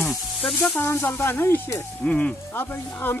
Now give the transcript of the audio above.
तभी तो काम चलता है ना इससे। आप आम।